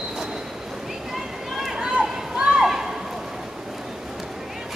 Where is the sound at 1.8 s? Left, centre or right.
Centre.